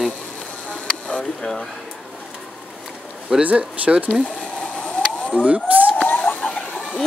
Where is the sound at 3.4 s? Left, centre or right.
Right.